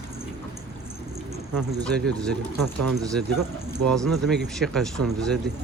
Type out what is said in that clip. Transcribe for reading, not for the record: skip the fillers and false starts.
Ha, düzeliyor düzeliyor. Ha tamam, düzeldi bak. Boğazına demek ki bir şey kaçtı, onu düzeldi.